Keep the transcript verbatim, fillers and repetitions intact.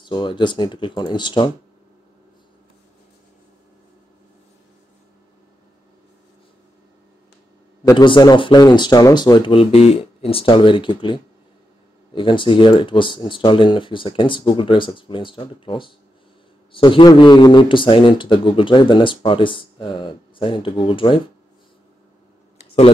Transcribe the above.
So I just need to click on install. That was an offline installer, so it will be installed very quickly. You can see here it was installed in a few seconds. Google Drive successfully installed. Close. So here we need to sign into the Google Drive. The next part is uh, sign into Google Drive. So